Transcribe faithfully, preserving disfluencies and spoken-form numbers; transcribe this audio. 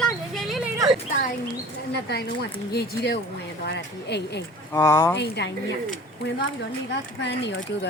တိုင်နှစ်တိုင်လုံးကဒီမြေကြီးထဲကိုဝင်သွားတာဒီအိမ်အိမ် အော် အိမ်တိုင်ကြီးကဝင်သွားပြီးတော့လှေကားခပန်းနေရောကျိုးသွား။